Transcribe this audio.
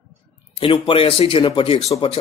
એની ઉપર 80 છે અને પછી 150.